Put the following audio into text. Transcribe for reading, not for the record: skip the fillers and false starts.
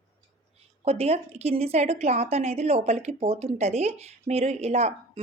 కొద్దిగా కింది side cloth అనేది లోపలికి పోతుంటుంది. మీరు ఇలా.